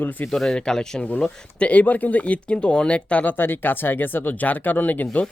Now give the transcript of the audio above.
ফিতরের কালেকশনগুলো। তো এইবার কিন্তু ঈদ কিন্তু অনেক তাড়াতাড়ি কাছায় গেছে, তো যার কারণে কিন্তু